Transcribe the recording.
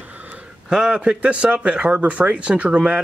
Picked this up at Harbor Freight, Centralmatic.